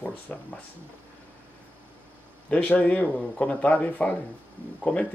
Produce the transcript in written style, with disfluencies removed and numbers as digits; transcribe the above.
Força máxima. Deixa aí o comentário e fale, comente.